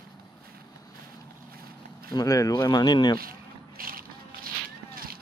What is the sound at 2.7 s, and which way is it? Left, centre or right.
Speech, left.